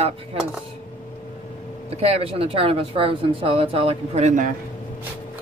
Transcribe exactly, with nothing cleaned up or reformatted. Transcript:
Up because the cabbage and the turnip is frozen, so that's all I can put in there.